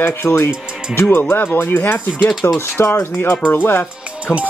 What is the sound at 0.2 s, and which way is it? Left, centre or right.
Speech, left.